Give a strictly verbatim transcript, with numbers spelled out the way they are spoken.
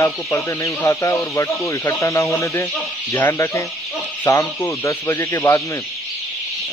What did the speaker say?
आपको पर्दे नहीं उठाता है और वट को इकट्ठा ना होने दें, ध्यान रखें। शाम को दस बजे के बाद में।